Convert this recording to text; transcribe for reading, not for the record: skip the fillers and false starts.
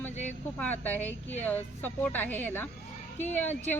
म्हणजे खूप हात आहे की सपोर्ट आहे ह्याला की. जेव्हा.